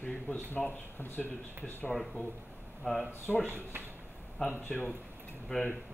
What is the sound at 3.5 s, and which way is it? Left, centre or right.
Speech, right.